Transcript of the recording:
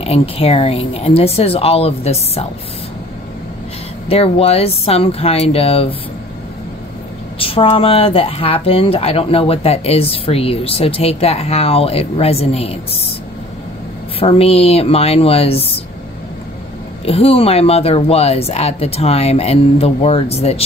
And caring. And this is all of the self. There was some kind of trauma that happened. I don't know what that is for you. So take that how it resonates. For me, mine was who my mother was at the time and the words that